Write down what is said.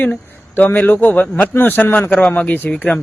ને તો અમે લોકો મતનું સન્માન કરવા માંગીએ છીએ વિક્રમ.